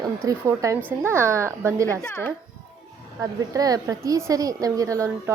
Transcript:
ಒಂದು 3-4 ಟೈಮ್ಸಿಂದ ಬಂದಿಲ್ಲ ಅಷ್ಟೇ. ಅದು ಬಿಟ್ಟರೆ ಪ್ರತಿ ಸರಿ ನಮಗಿದ್ರಲ್ಲಿ ಒಂದು.